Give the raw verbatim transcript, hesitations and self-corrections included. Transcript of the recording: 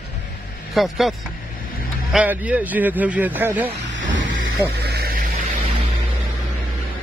quatre quatre عالية جهدها وجهد حالها. ها.